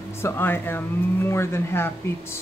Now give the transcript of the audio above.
So I am more than happy